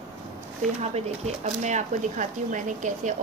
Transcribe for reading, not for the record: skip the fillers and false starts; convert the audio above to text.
तो यहाँ पे देखिए, अब मैं आपको दिखाती हूँ मैंने कैसे।